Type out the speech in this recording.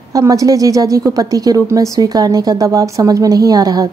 अब मझले जीजाजी को पति के रूप में स्वीकारने का दबाव समझ में नहीं आ रहा।